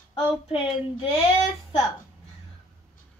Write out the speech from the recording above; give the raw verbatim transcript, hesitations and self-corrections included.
Open this up.